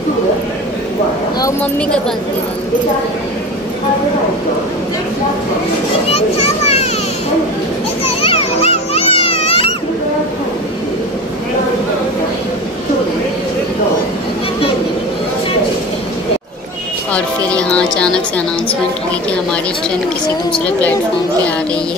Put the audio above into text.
और मम्मी के पास। और फिर यहाँ अचानक से अनाउंसमेंट हुई कि हमारी ट्रेन किसी दूसरे प्लेटफॉर्म पे आ रही है।